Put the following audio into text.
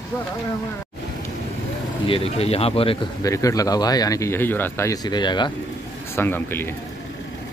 ये देखिए यहाँ पर एक बैरिकेड लगा हुआ है, यानी कि यही जो रास्ता है ये सीधे जाएगा संगम के लिए।